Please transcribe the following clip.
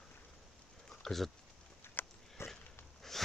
Because